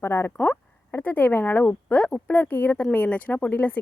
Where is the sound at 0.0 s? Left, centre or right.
Left.